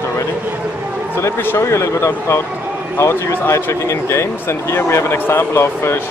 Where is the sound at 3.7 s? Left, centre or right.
Left.